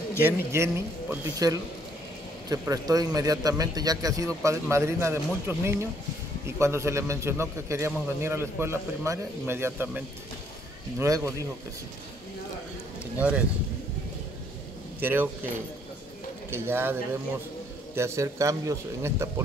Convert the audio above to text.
Jenny Ponticello se prestó inmediatamente, ya que ha sido madrina de muchos niños, y cuando se le mencionó que queríamos venir a la escuela primaria, inmediatamente. Luego dijo que sí. Señores, creo que ya debemos de hacer cambios en esta política.